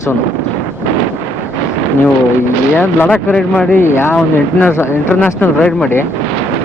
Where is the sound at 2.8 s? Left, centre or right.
Left.